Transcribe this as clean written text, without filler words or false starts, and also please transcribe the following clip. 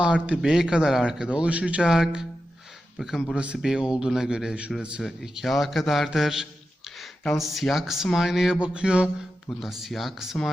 Artı B kadar arkada oluşacak. Bakın burası B olduğuna göre şurası 2A kadardır. Yalnız siyah kısım aynaya bakıyor. Bunda siyah kısım